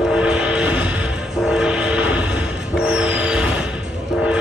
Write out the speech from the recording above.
(no speech)